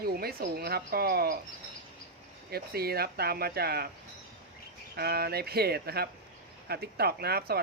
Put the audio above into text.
อยู่ไม่สูงนะครับก็ FC นะครับตามมาจาก ในเพจนะครับTikTok นะครับสวัส